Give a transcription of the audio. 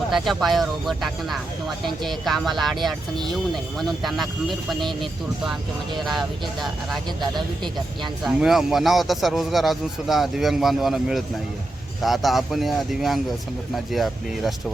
स्वतःच्या पायावर उभं टाकणं किंवा त्यांचे कामाला अडीअडचणी येऊ नये म्हणून त्यांना खंबीरपणे नेतृत्व आमचे म्हणजे राजेशदादा विटेकर यांचं आहे. म्हणावा तसा रोजगार अजूनसुद्धा दिव्यांग बांधवांना मिळत नाही आहे. तर आता आपण या दिव्यांग संघटना जी आपली राष्ट्र.